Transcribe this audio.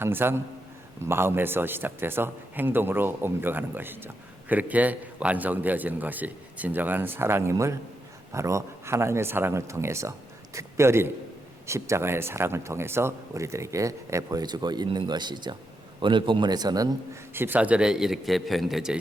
항상 마음에서 시작돼서 행동으로 옮겨가는 것이죠. 그렇게 완성되어지는 것이 진정한 사랑임을 바로 하나님의 사랑을 통해서, 특별히 십자가의 사랑을 통해서 우리들에게 보여주고 있는 것이죠. 오늘 본문에서는 14절에 이렇게 표현되어